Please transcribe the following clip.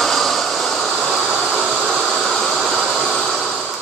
(no speech)